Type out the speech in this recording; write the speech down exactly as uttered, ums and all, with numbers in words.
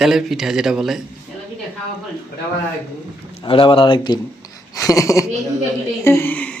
তেলের পিঠা যেটা বলে। তেলা পিঠা খাওয়া পরে না। ওটা আবার আরেকদিন। ওটা আবার আরেকদিন। এই দুইটা পিঠাই।